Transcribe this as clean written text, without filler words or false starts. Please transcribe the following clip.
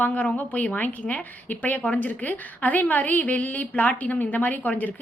வாங்குறவங்க போய் வாங்கிக்கோங்க. இப்போயே குறைஞ்சிருக்கு. அதே மாதிரி வெள்ளி, பிளாட்டினம் இந்த மாதிரி குறைஞ்சிருக்கு.